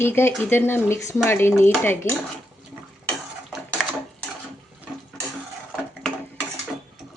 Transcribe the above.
ಈಗ ಇದನ್ನು ಮಿಕ್ಸ್ ಮಾಡಿ ನೀಟಾಗಿ.